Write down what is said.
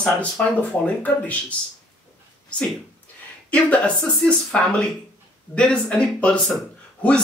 Satisfying the following conditions. See, if the assessee's family, there is any person who is